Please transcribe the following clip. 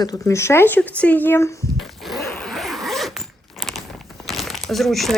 Тут мішечок цей є. Зручно.